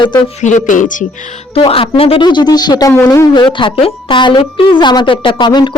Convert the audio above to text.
হয়তো ফিরে পেয়েছি। তো আপনাদেরও যদি সেটা মনে হয়ে থাকে তাহলে প্লিজ আমাকে একটা কমেন্ট।